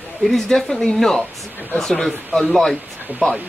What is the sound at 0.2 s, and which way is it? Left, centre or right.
Speech, centre.